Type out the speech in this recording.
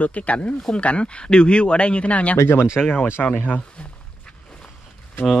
Được cái cảnh khung cảnh điều hiu ở đây như thế nào nha. Bây giờ mình sẽ ra ngoài sau này ha.